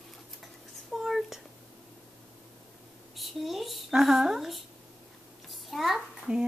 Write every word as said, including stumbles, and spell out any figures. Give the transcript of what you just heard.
Smart. Cheese. Uh-huh. Cheese. Chuck. Yeah.